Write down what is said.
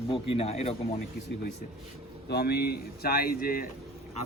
কিনা, এরকম অনেক কিছুই হয়েছে। তো আমি চাই যে।